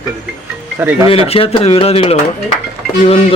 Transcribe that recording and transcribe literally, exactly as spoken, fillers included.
Sir, ಈಗ ಇಲ್ಲಿ ಕ್ಷೇತ್ರದ ವಿರೋಧಿಗಳು ಈ ಒಂದು.